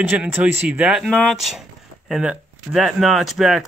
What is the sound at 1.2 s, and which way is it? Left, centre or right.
Speech, centre.